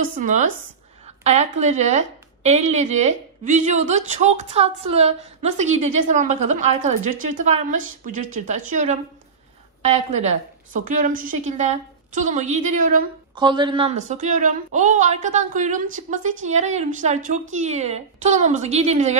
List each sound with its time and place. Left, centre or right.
0.2 s a woman's voice: right